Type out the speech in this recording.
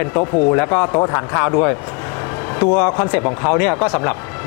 เป็นโต๊ะพูลแล้วก็โต๊ะทานข้าวด้วย ตัวคอนเซปต์ของเขาเนี่ยก็สำหรับ